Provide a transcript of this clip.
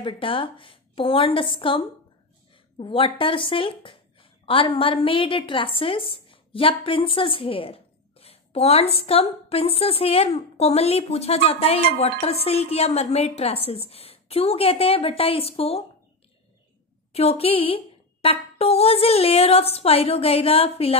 बेटा? Pond scum, water silk और mermaid traces या princess hair. Pond scum, princess hair commonly पूछा जाता है, या वाटर सिल्क या मरमेड ट्रेसेस। क्यों कहते हैं बेटा इसको? क्योंकि पेक्टोज layer of spirogyra.